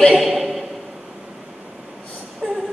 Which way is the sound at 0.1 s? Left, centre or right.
Centre.